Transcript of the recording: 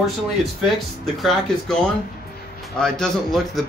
Fortunately, it's fixed. The crack is gone. It doesn't look the